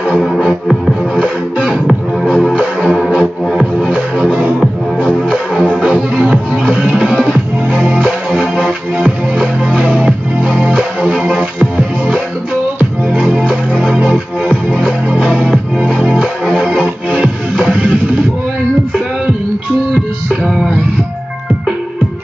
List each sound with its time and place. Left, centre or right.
0.7 s music: centre
1.2 s music: centre
2.2 s music: centre
2.5 s music: centre
5.8 s music: centre
20.2 s music: centre